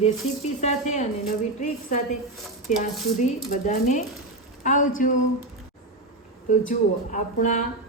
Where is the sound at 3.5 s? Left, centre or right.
Left.